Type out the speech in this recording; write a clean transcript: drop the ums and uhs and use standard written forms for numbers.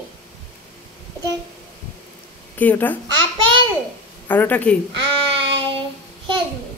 কি ওটা? অ্যাপেল। আর ওটা কি? আর খেজুর।